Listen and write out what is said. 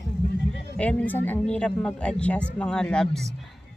Kaya minsan ang hirap mag-adjust, mga loves.